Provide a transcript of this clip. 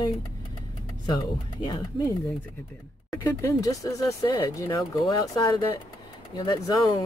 So, yeah, many things it could have been. It could have been just as I said, you know, go outside of that, you know, that zone.